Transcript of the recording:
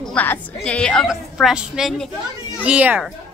Last day of freshman year.